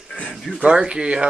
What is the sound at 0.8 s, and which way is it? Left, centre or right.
Speech, right.